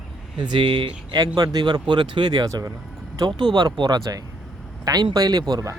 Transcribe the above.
যে একবার দুইবার পড়ে থুয়ে দেওয়া যাবে না, যতবার পড়া যায়, টাইম পাইলে পড়বা।